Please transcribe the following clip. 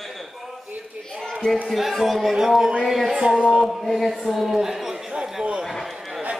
Két-két szóló, jó, még egy szóló, még egy szóló.